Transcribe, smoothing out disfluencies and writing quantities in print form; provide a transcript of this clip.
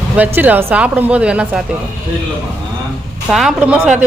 வச்சிரு, அவன் சாப்பிடும்போது வேணா சாத்தி விடு. சாப்பிடும்போது சாத்தி.